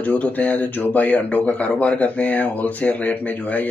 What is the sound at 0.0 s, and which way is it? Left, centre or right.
Speech, left.